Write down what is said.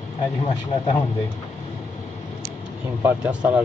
Adi, mașina ta unde e? E în partea asta la.